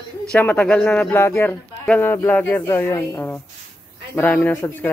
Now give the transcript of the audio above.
Siya matagal na na vlogger. Matagal na na vlogger daw yun. Ano. Marami nang subscriber.